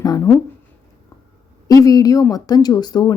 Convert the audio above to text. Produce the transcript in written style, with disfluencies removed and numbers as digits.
ఈ వీడియో మొత్తం చూస్తూ.